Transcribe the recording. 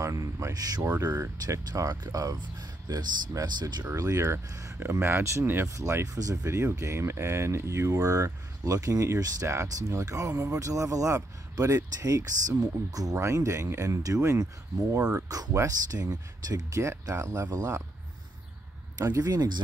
On my shorter TikTok of this message earlier. Imagine if life was a video game and you were looking at your stats and you're like, oh, I'm about to level up. But it takes some grinding and doing more questing to get that level up. I'll give you an example.